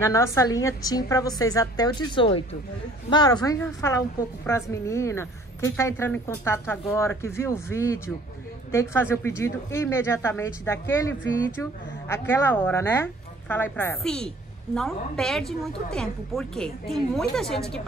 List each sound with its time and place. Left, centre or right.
0.0 s speech: centre